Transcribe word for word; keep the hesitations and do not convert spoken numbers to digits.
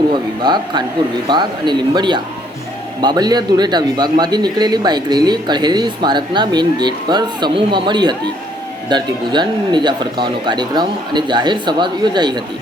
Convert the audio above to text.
પૂર્વ વિભાગ, ખાનપુર વિભાગ અને લીંબડિયા બાબલિયા ધુળેટા વિભાગમાંથી નીકળેલી બાઇક રેલી કલ્હેરી સ્મારકના મેઇન ગેટ પર સમૂહમાં મળી હતી. ધરતીપૂજન, નેજા ફરકાવવાનો કાર્યક્રમ અને જાહેર સભા યોજાઈ હતી.